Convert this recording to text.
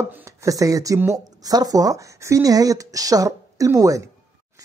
فسيتم صرفها في نهاية الشهر الموالي.